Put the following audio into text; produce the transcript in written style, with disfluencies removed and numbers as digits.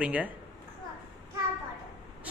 போறீங்க? சாப்பாடு.